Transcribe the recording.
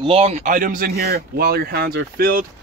long items in here while your hands are filled.